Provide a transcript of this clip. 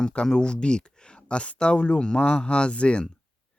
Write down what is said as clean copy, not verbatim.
Вбік, а ставлю магазин.